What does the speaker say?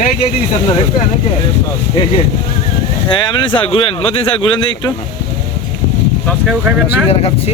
এই যে দিয়েছি আপনার, এই যে। এই আমি স্যার ঘুরেন, মতিন স্যার ঘুরেন দিই একটু। সিঙ্গারা খাচ্ছি।